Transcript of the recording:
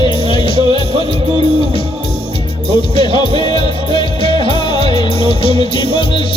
নাই তো এখন গুরু, করতে হবে আজ থেকে হায় নতুন জীবন।